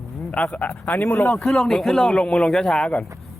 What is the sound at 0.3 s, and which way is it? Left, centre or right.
Speech, left.